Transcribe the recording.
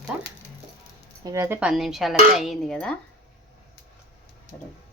ఇక్కడైతే 10 నిమిషాలు అయితే అయ్యింది కదా.